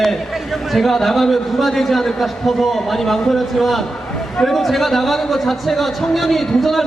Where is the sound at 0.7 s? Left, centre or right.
Centre.